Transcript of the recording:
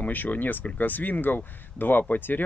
Еще несколько свингов, два потерял.